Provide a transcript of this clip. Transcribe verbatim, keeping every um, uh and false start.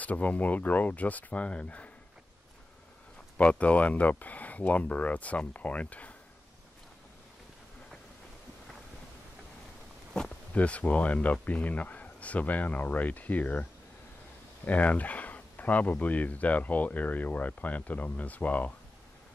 Of them will grow just fine, but they'll end up lumber at some point. This will end up being savanna right here, and probably that whole area where I planted them as well.